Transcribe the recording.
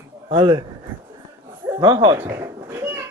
Ale. No chodź.